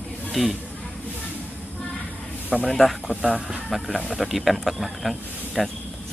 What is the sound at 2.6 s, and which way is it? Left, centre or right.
Speech, centre.